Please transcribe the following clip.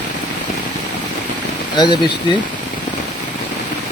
এই যে বৃষ্টি।